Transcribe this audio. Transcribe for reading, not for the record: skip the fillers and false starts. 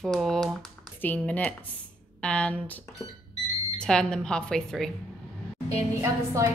For 16 minutes and turn them halfway through. In the other side